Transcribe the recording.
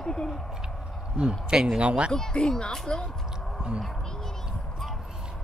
Ừ, cái này ngon quá. Cực kỳ ngọt luôn. Ừ.